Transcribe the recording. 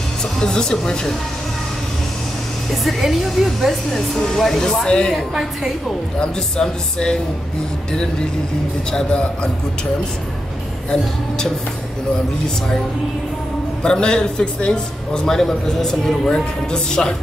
So is this your boyfriend? Is it any of your business? Why are you at my table? I'm just saying we didn't really leave each other on good terms. And Tiff, you know, I'm really sorry. But I'm not here to fix things. I was minding my business. I'm here to work. I'm just shocked.